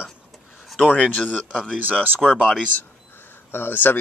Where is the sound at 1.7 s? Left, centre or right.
Right.